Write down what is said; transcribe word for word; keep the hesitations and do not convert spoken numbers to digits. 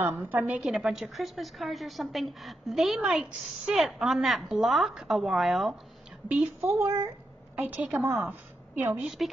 Um, if I'm making a bunch of Christmas cards or something, they might sit on that block a while before I take them off. You know, just because.